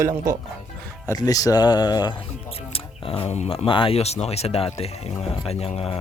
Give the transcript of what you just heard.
Lang po. At least maayos, no, kaysa dati yung kanyang.